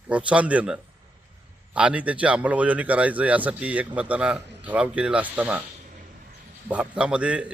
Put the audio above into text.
प्रोत्साहन देणं आणि त्याची अंमलबजावणी करायचं यासाठी एकमतानं ठराव केलेला असताना भारतामध्ये.